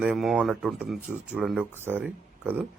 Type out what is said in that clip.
ఏమో అన్నట్టు ఉంటుంది. చూడండి ఒకసారి కదా.